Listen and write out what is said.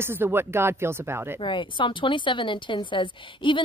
This is what God feels about it. Right. Psalm 27:10 says, even